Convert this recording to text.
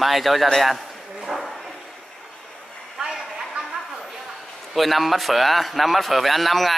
Mai cháu ra đây ăn. Ôi, 5 bát phở á, 5 bát phở phải ăn 5 ngày.